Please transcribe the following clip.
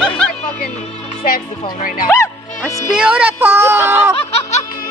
Where's my fucking saxophone right now? It's beautiful!